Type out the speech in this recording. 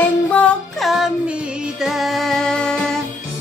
행복합니다.